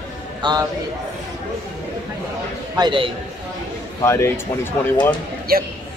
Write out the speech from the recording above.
Pi Day. Pi Day 2021? Yep.